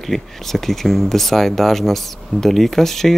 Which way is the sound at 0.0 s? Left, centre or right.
Centre.